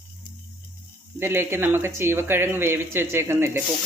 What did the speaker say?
ഇതിലേക്ക് നമുക്ക് ചീവക്കിഴങ്ങ് വേവിച്ച് വെച്ചേക്കുന്നില്ലേ,